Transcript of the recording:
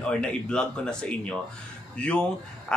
Or na-vlog ko na sa inyo yung